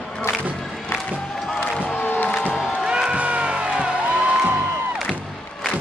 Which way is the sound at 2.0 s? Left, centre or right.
Left.